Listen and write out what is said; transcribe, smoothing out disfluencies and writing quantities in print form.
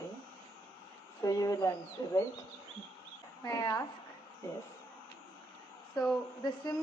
So you will answer, right? May I ask? Yes. So the